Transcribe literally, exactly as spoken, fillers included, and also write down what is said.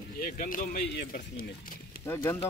ये गंदम में ये बरसीन है। गंदम।